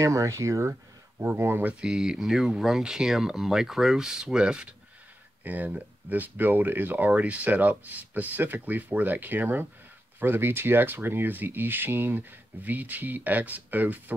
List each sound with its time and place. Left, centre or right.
0.0 s speech: right
1.2 s speech: right
1.7 s speech: centre